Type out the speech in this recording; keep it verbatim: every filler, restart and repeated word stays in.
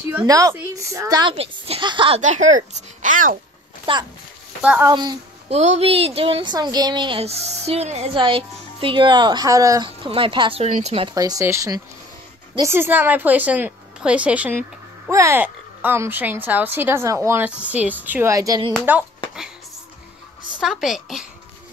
No, stop it. Stop. That hurts. Ow. Stop. But, um, we'll be doing some gaming as soon as I figure out how to put my password into my PlayStation. This is not my PlayStation. PlayStation. We're at, um, Shane's house. He doesn't want us to see his true identity. No. Stop it.